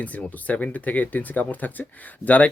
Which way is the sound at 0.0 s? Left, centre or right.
Left.